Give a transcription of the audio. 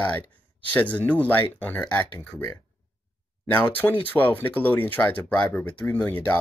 Died sheds a new light on her acting career. Now, in 2012, Nickelodeon tried to bribe her with $3 million.